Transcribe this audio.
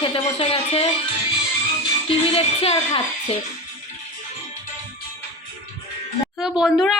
খেতে বসে গেছে, টিভি দেখছে আর খাচ্ছে। তো বন্ধুরা।